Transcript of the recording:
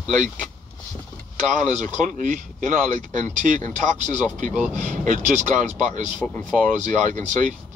Like, gone as a country, you know, like, and taking taxes off people, it just goes back as fucking far as the eye can see.